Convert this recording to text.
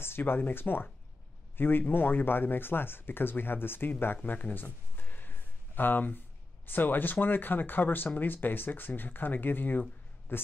Your body makes more. If you eat more, your body makes less, because we have this feedback mechanism. So I just wanted to kind of cover some of these basics and to kind of give you the